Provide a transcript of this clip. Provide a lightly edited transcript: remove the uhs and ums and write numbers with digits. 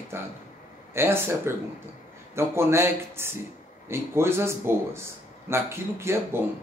Essa é a pergunta. Então conecte-se em coisas boas, naquilo que é bom.